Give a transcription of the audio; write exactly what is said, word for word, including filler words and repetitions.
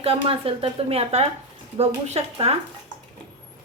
कम असेल तर तुम्ही आता बघू शकता.